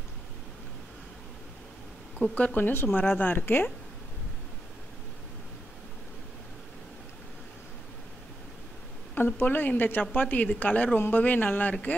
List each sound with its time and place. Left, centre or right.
2.3 s speech: left
3.3 s speech: left
9.1 s speech: left